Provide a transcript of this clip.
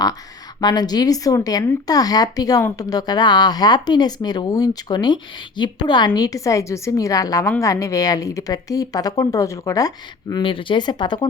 మనం జీవిస్తూ ఉంటే ఎంత హ్యాపీగా ఉంటుందో కదా. ఆ హ్యాపీనెస్ మీరు ఊహించుకొని ఇప్పుడు ఆ నీటి సాయి చూసి మీరు ఆ లవంగాన్ని వేయాలి. ఇది ప్రతి 11 రోజులు కూడా మీరు చేసే 11.